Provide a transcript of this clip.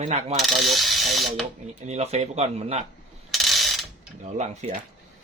ไม่หนักมากก็ยกให้เรายกนี้อันนี้เรา save ไปก่อนมันหนัก เดี๋ยวหลังเสีย